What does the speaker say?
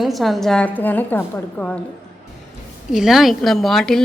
చాలా జాగ్రత్తగానే కాపాడుకోవాలి. ఇలా ఇక్కడ బాటిల్.